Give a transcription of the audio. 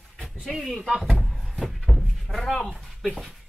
Silta. Ramppi.